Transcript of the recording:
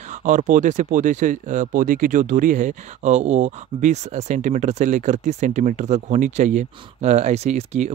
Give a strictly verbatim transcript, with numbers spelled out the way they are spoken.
और पौधे से पौधे से पौधे की जो दूरी है वो बीस सेंटीमीटर से लेकर तीस सेंटीमीटर तक होनी चाहिए, ऐसी इसकी।